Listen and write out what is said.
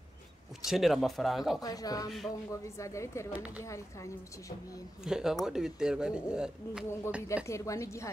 Ukenera amafaranga Ako ukayakoresha. Kajambo ngo bizajya biterwa n'igihari kanyibukije ibintu. Ubundi biterwa n'igihari. Ngo bigaterwa n'igihari.